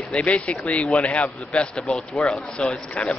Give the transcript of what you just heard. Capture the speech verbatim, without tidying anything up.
They basically want to have the best of both worlds, so it's kind of